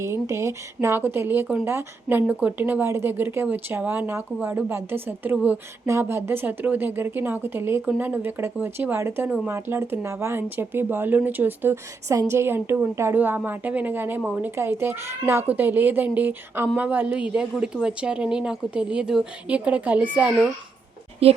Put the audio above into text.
ఏంటే నాకు తెలియకుండా నన్ను కొట్టిన వాడి దగ్గరికే వచ్చావా? నాకు వాడు బద్ధ శత్రువు. నా బద్ధ శత్రువు దగ్గరికి నాకు తెలియకుండా నువ్వు ఇక్కడికి వచ్చి వాడితో నువ్వు మాట్లాడుతున్నావా అని చెప్పి బాలును చూస్తూ సంజయ్ అంటూ ఉంటాడు. ఆ మాట వినగానే మౌనిక అయితే నాకు తెలియదండి, అమ్మ వాళ్ళు ఇదే గుడికి వచ్చారని నాకు తెలియదు, ఇక్కడ కలిశాను.